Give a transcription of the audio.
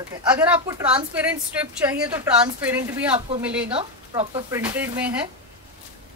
अगर आपको transparent strip चाहिए तो ट्रांसपेरेंट भी आपको मिलेगा, प्रॉपर प्रिंटेड में है।